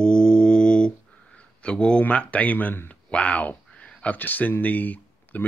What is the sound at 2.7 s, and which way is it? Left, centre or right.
Speech, left.